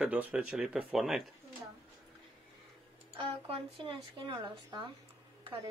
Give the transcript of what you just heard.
12 lei pe Fortnite? Da. Conține skinul ăsta, care